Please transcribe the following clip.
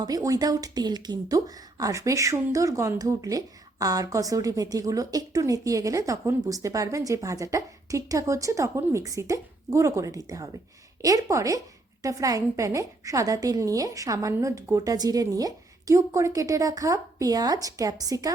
হবে, উইদাউট তেল কিন্তু। আর বেশ সুন্দর গন্ধ উঠলে আর কসৌরি মেথিগুলো একটু নেতিয়ে গেলে তখন বুঝতে পারবেন যে ভাজাটা ঠিকঠাক হচ্ছে, তখন মিক্সিতে গুঁড়ো করে নিতে হবে। এরপরে একটা ফ্রাইং প্যানে সাদা তেল নিয়ে সামান্য গোটা জিরে নিয়ে কিউব করে কেটে রাখা পেঁয়াজ, ক্যাপসিকাম।